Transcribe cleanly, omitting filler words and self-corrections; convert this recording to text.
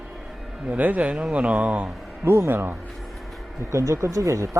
레저 이런 거는 누우면은 끈적끈적해지.